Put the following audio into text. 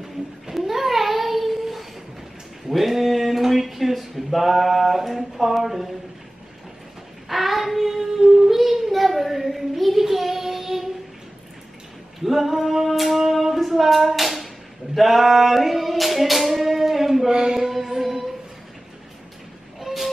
In the rain. When we kissed goodbye and parted, I knew we'd never meet again. Love is like a dying ember.